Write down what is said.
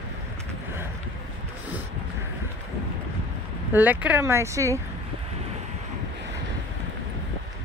Lekkere meisje.